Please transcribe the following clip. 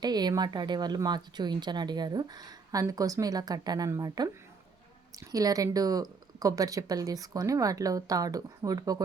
ఏం ఆట ఆడేవాళ్ళు మాకు చూపించని అడిగారు. అందుకోసం ఇలా కట్టాను అనమాట. ఇలా రెండు కొబ్బరి చిప్పలు తీసుకొని వాటిలో తాడు ఊడిపోకుండా.